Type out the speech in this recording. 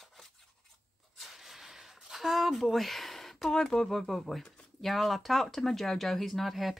Oh boy. Boy, boy, boy, boy, boy. Y'all, I've talked to my JoJo. He's not happy.